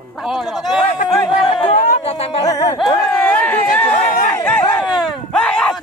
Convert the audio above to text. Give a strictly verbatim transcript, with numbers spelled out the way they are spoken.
Oh, ya.